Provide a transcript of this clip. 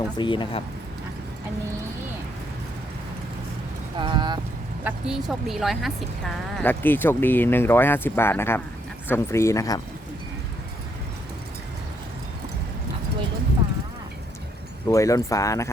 ส่งฟรีนะครับ อ่ะอันนี้ ลัคกี้โชคดี150ค่ะ ลัคกี้โชคดี 150 บาทนะครับ ส่งฟรีนะครับ อ่ะรวยล้นฟ้า รวยล้นฟ้านะครับ